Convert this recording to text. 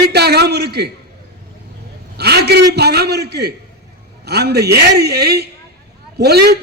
ஆகாம இருக்கு, ஆக்கிரமிப்பாகாம இருக்கு. அந்த ஏரியை பொல்யூட்.